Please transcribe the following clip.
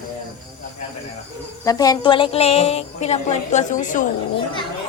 ลำเพลินตัวเล็กๆ พี่ลำเพลินตัวสูงๆ